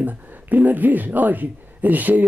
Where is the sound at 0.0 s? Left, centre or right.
Right.